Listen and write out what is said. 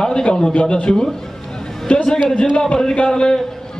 हार्दिक अनुरोध गर्दछु। त्यसै गरी जिल्ला प्रहरी कार्यालय।